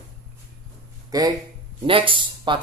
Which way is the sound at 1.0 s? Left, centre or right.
Centre.